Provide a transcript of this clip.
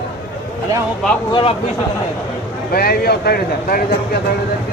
અરે હું ભાવ કરવા પૂછ્યું તમને. ભાઈ, આવી આવો. 3000, 3000 રૂપિયા, 3000 રૂપિયા.